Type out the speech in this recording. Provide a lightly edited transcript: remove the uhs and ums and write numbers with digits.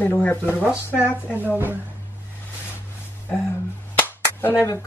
Middel heb door de wasstraat. En dan heb ik